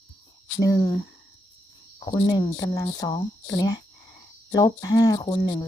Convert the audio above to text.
1คูณ1กำลัง2ตัวนี้นะลบ5คูณ1